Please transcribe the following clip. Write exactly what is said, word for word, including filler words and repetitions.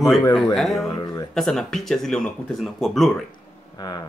Maruerue, ndio, maruerue. Sasa na picha zile unakuta zinakuwa blurry. Ah.